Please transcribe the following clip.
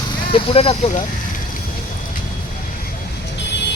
ते पुढे टाकतो का?